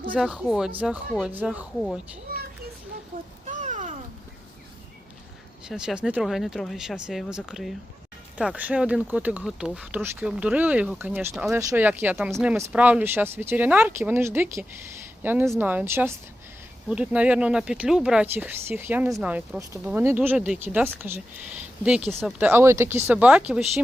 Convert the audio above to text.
Заходь, заходь, заходь. Смакота. Щас, щас, не трогай, не трогай, щас я його закрию. Так, ще один котик готов. Трошки обдурили його, звісно, але що, як я там з ними справлю зараз ветеринарки, вони ж дикі, я не знаю. Зараз будуть, мабуть, на петлю брати їх всіх, я не знаю просто, бо вони дуже дикі, да, скажи? Дикі собаки. А ой, такі собаки, ви ще.